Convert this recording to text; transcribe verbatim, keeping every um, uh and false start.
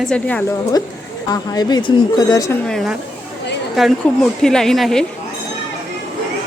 साठी आलो आहोत. हा हा, हे बघ, इथून मुखदर्शन मिळणार, कारण खूप मोठी लाईन आहे.